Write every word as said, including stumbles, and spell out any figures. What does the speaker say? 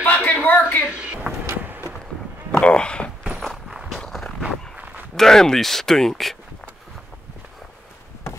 Fucking working. Oh. Damn, these stink.